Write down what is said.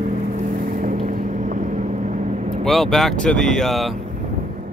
Well, back to the